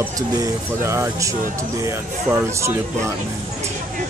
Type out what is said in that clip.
Today for the art show today at Forestry Department.